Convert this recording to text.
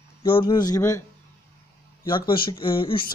Gördüğünüz gibi yaklaşık 3